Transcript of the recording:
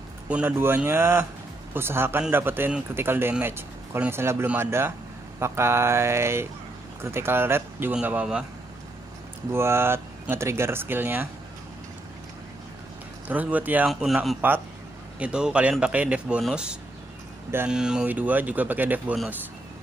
Una 2 nya usahakan dapetin critical damage. Kalau misalnya belum ada, pakai critical rate juga nggak apa-apa buat nge-trigger skillnya. Terus buat yang Una 4 itu kalian pakai def bonus, dan Mui 2 juga pakai def bonus.